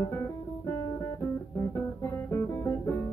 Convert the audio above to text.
(no speech)